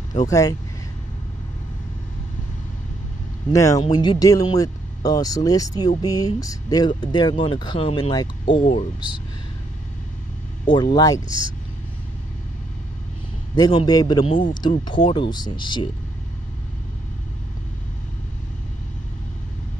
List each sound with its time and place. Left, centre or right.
0.3 s speech: centre
3.5 s speech: centre
10.7 s speech: centre
11.2 s speech: right
13.6 s speech: centre